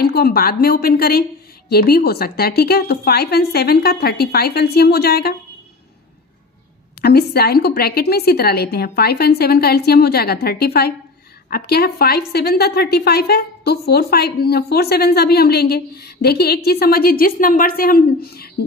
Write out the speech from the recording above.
को हम बाद में ओपन करें, ये भी हो सकता है, ठीक है। तो 5 एंड 7 का 35 एलसीएम हो जाएगा। हम इस साइन को ब्रैकेट में इसी तरह लेते हैं, 5 एंड 7 का एलसीएम हो जाएगा 35। अब क्या है, 5 7 दा 35 है, तो 4 5 4 7 दा भी हम लेंगे। देखिए एक चीज समझिए, जिस नंबर से हम